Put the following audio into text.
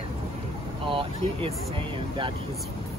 He is saying that his